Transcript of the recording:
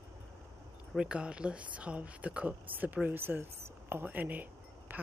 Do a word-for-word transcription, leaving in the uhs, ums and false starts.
Regardless of the cuts, the bruises, or any